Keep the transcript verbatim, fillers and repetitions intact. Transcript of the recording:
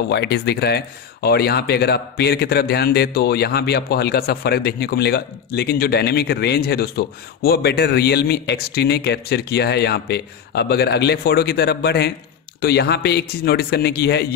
Whitish दिख रहा है। और यहाँ पे अगर आप पेड़ की तरफ ध्यान दें तो यहाँ भी आपको हल्का सा फ़र्क देखने को मिलेगा, लेकिन जो डायनेमिक रेंज है दोस्तों वो better Realme x T ने कैप्चर किया है यहाँ पे। अब अगर अगले फ़ोटो की तरफ बढ़ें तो यहाँ पे एक चीज़ नोटिस करने की है।